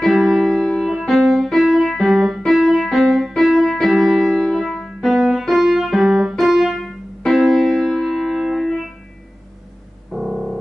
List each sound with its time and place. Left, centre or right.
0.0 s music: centre
2.1 s keyboard: centre
2.4 s music: centre
10.1 s music: centre